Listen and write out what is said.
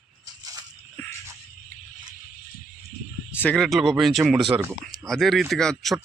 సిగరెట్లకు ఉపయోగించే ముడి సరుకు. అదే రీతిగా చుట్ట.